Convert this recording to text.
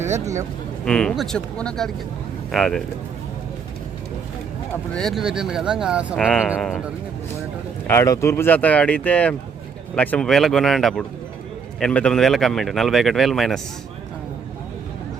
రేట్లు లేవు. ఊరికే చెప్పుకున్న కాడికి. అదే అదే. అప్పుడు రేట్లు పెట్టింది కదా, ఇంకా ఆ సందర్భం చెప్తుంటారు. ఇప్పుడు కొనేటోడు. ఆడ తూర్పు జాత అడిగితే 1,30,000 కొన్నాడండి. అప్పుడు 89,000 అమ్మిండు, 41,000 మైనస్.